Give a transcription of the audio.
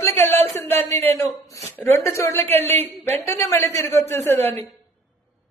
వెళ్ళాల్సిన దాన్ని నేను రెండు చోట్లకి వెళ్ళి వెంటనే మళ్ళీ తిరిగి వచ్చేసేదాన్ని.